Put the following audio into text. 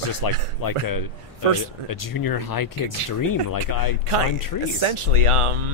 Just like a junior high kid's dream. Like I climb trees. Essentially.